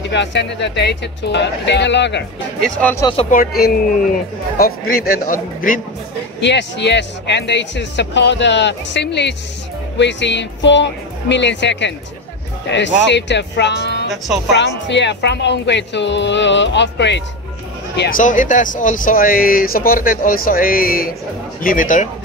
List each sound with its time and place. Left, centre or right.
0.1 s speech: left
2.6 s speech: centre
3.3 s speech: left
6.4 s speech: left
14.1 s speech: centre
14.9 s speech: left